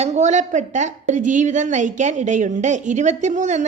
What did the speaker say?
അലങ്കോലപ്പെട്ട ഒരു ജീവിതം നയിക്കാൻ ഇടയുണ്ട്. 23 എന്ന